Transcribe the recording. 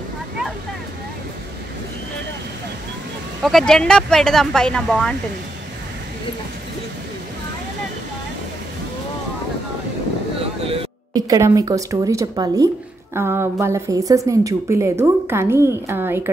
ఒక జెండా పెడదాం పైన, బాగుంటుంది. ఇక్కడ మీకు స్టోరీ చెప్పాలి. వాళ్ళ ఫేసెస్ నేను చూపిలేదు, కానీ ఇక్కడ.